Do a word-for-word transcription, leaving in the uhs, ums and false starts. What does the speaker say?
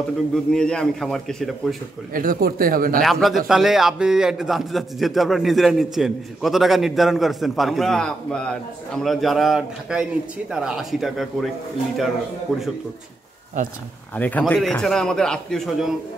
যতটুকু দুধ নিয়ে যায় আমি খামারকে সেটা পরিশোধ করি। এটা তো করতেই হবে না। মানে আপনাদের তাহলে আপনি এটা জানতে চাচ্ছি, যেহেতু আপনারা নিজেরাই নিচ্ছেন, কত টাকা নির্ধারণ করছেন পার কেজি? আমরা আমরা যারা ঢাকায় নিচ্ছি তারা আশি টাকা করে লিটার পরিশোধ করছি। আচ্ছা, আর এখান থেকে আমাদের এছাড়া আমাদের আত্মীয় স্বজন।